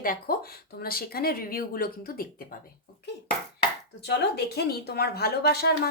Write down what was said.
দেখো, তোমরা সেখানে রিভিউগুলো কিন্তু দেখতে পাবে। ওকে, তো চলো দেখে নিই তোমার ভালোবাসার।